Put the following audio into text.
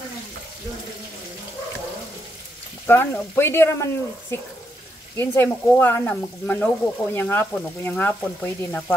Kan pwede ra man si kinsay mo kuha na manugo ko niyang hapon ug niyang hapon pwede na.